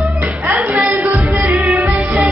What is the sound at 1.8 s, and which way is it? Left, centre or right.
Music, right.